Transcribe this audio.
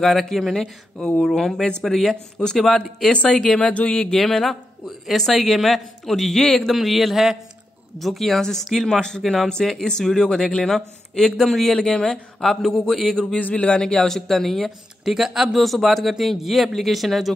लगा रखी है मैंने और होम पेज पर ही है। उसके बाद SI game है, जो ये गेम है ना SI game है और ये एकदम रियल है, जो कि यहाँ से स्किल मास्टर के नाम से है। इस वीडियो को देख लेना, एकदम रियल गेम है, आप लोगों को एक रुपीज़ भी लगाने की आवश्यकता नहीं है, ठीक है। अब दोस्तों बात करते हैं, ये एप्लीकेशन है जो।